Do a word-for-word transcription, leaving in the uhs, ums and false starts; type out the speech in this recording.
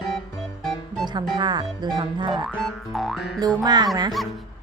ดูทำท่า ดูทำท่า รู้มากนะ